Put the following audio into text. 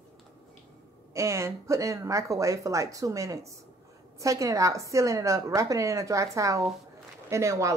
And putting it in the microwave for like 2 minutes. Taking it out, sealing it up, wrapping it in a dry towel, and then voila.